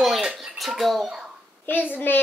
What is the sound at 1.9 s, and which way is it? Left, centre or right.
Speech, left.